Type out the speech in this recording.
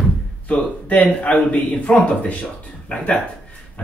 So then I will be in front of the shot, like that.